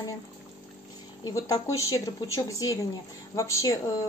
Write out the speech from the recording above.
И вот такой щедрый пучок зелени. Вообще,